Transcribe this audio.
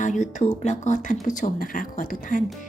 าว YouTube แล้วก็ท่านผู้ชมนะคะ ขอทุกท่าน